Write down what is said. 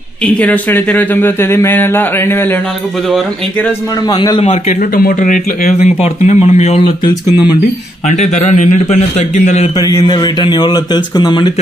ఇంకే రోజు అయితే 29వ తేదీ మే నెల 2024 బుధవారం. ఇంకే రోజు మనం అంగళ్ళ మార్కెట్లో టమోటా రేట్లు ఏ విధంగా పడుతున్నాయి మనం ఎవరిలో తెలుసుకుందామండి. అంటే ధర నిన్నటిపైన తగ్గిందా లేదా పెరిగిందా వేటని ఎవరిలో తెలుసుకుందామండి.